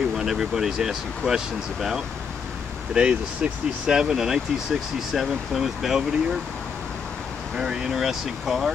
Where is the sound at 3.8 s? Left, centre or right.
Centre.